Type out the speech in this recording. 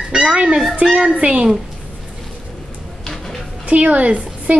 Lime is dancing. Teal is singing.